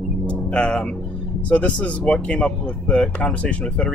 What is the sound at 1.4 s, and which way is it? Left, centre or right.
Speech, left.